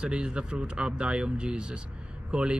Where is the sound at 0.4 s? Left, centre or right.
Right.